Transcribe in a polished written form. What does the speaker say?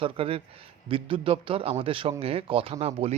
সরকারের বিদ্যুৎ দপ্তর আমাদের সঙ্গে কথা না বলেই।